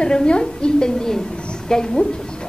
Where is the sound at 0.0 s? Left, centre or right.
Left.